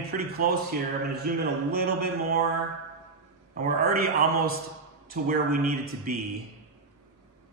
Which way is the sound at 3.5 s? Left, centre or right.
Right.